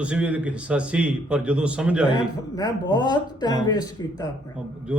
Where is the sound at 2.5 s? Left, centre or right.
Centre.